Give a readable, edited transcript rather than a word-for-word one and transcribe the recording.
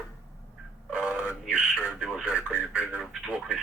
Між Білозеркою в двох.